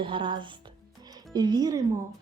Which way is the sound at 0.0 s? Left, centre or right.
Centre.